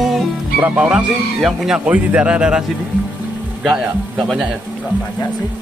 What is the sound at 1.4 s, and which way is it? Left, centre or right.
Speech, centre.